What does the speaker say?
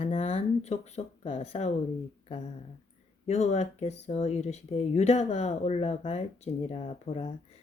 가나안 족속과 싸우리까? 여호와께서 이르시되 유다가 올라갈지니라. 보라.